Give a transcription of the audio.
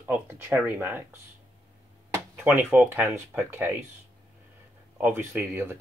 Of the Cherry Max, 24 cans per case. Obviously the other